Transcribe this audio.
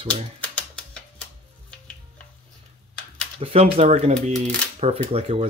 Way. The film's never going to be perfect like it was.